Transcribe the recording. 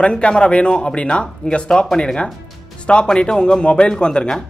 Front camera வேணும் அப்படின்னா இங்கே ஸ்டாப் பண்ணிடுங்க. ஸ்டாப் பண்ணிவிட்டு உங்கள் மொபைலுக்கு வந்துருங்க.